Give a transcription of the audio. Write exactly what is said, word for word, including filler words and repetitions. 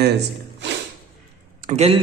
مزيان. قال.